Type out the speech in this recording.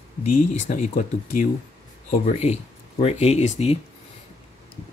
D is now equal to Q over A, where A is the